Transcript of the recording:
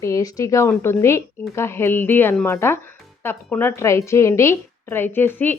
టేస్టీగా ఉంటుంది, ఇంకా హెల్దీ అనమాట. తప్పకుండా ట్రై చేయండి. ట్రై చేసి.